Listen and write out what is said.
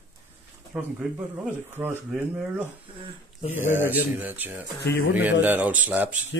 It's looking good, but look at the cross grain there, look. Yeah, I see that, yeah. See, you wouldn't getting that old slaps.